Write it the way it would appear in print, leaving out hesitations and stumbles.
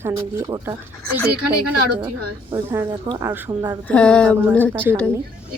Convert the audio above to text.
এখানে গিয়ে ওটা এই যে এখানে এখানে আরতি হয়। ওইখানে দেখো আর সন্ধ্যা আরতি হ্যাঁ, মনে হচ্ছে এটাই।